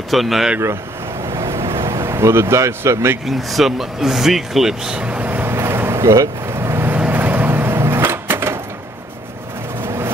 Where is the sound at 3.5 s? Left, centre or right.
Centre.